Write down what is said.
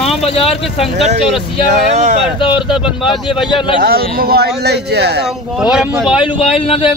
हाँ, बाजार के शंकर चौरसिया है, हम पर्दा वर्दा बनवा दिए भैया, लाई मोबाइल ले जाए। और हम मोबाइल उबाइल ना दे।